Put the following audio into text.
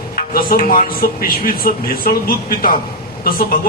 जसं माणसं पिशवीचं भेसळ दूध पितात, तसं भगवान.